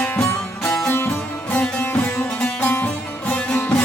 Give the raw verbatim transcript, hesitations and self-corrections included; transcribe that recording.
(no speech)